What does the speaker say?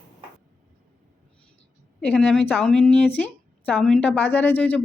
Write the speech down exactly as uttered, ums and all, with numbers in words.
এখানে আমি চাউমিন নিয়েছি। চাউমিনটা বাজারে যে ওই যে।